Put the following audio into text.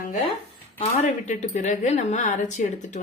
ஆற விட்டுட்டு பிறகு நம்ம அரைச்சி எடுத்துட்டு.